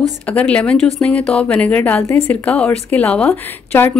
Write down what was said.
अगर lemon juice नहीं है तो आप विनेगर डालते हैं, सिरका, और इसके अलावा चाट।